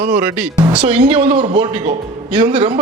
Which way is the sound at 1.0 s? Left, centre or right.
Right.